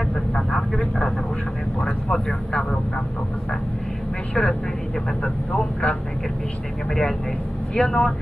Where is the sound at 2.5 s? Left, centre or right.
Left.